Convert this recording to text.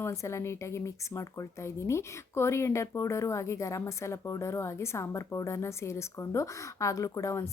ಒಂದ್ಸಲ ನೀಟಾಗಿ ಮಿಕ್ಸ್ ಮಾಡ್ಕೊಳ್ತಾ ಇದ್ದೀನಿ. ಕೋರಿಯಂಡರ್ ಪೌಡರು ಹಾಗೆ ಗರಂ ಮಸಾಲ ಪೌಡರು ಹಾಗೆ ಸಾಂಬಾರು ಪೌಡರ್ನ ಸೇರಿಸ್ಕೊಂಡು ಆಗಲೂ ಕೂಡ ಒಂದು.